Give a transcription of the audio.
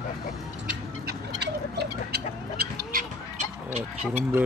Evet, durum böyle.